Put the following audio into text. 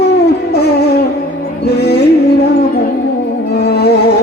Hare Ram.